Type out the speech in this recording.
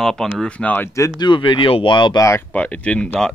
Up on the roof now. I did do a video a while back, but it did not